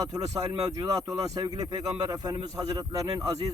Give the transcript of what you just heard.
Sail mevcudat olan sevgili Peygamber Efendimiz Hazretlerinin aziz